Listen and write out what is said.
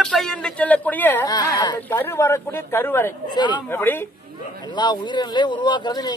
By என்று சொல்லக்கூடிய அந்த கரு வரக்கூடிய கருவறை. சரி, எப்படி எல்லா உயிரினங்களையும் உருவாக்குறது.